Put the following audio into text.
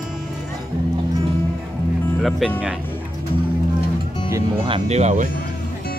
แล้วเป็นไง กินหมูหันดีกว่าเว้ย